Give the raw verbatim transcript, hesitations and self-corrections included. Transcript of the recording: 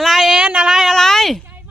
อะไรเอ็นอะไรอะไร